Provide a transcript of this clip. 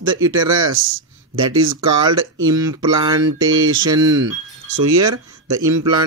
The uterus, that is called implantation. So here the